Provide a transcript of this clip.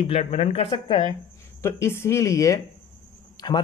Blood में run कर सकता है। तो इसीलिए हमारे।